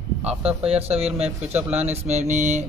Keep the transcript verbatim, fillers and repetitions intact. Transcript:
After five years, I will my future plan is maybe.